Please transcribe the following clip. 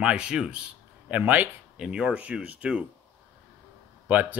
My shoes. And Mike, in your shoes too. But